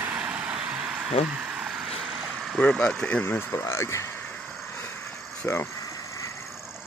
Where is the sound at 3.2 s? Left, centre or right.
Left.